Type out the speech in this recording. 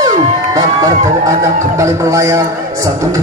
Nomor punggung 6 kembali melayang satu.